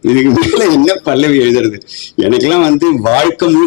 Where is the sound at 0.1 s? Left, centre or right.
Left.